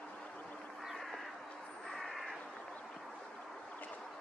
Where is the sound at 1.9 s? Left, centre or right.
Centre.